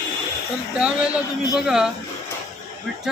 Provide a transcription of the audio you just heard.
तर त्यावेळेला तुम्ही बघा, विठ्ठल.